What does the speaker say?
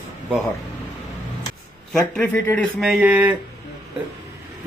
बाहर। Factory fitted इसमें ये।